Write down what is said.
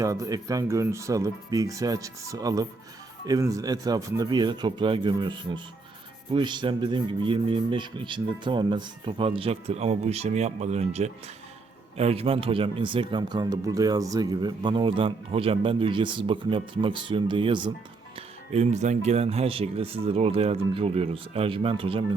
Kağıdı ekran görüntüsü alıp bilgisayar çıktısı alıp evinizin etrafında bir yere toprağa gömüyorsunuz. Bu işlem dediğim gibi 20-25 gün içinde tamamen sizi toparlayacaktır. Ama bu işlemi yapmadan önce Ercüment Hocam Instagram kanalında burada yazdığı gibi bana oradan hocam ben de ücretsiz bakım yaptırmak istiyorum diye yazın. Elimizden gelen her şekilde sizlere orada yardımcı oluyoruz. Ercüment Hocam.